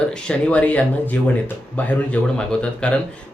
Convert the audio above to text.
शनिवारी यांना जेवण येतं, बाहेरून जेवण मागवतात, कारण.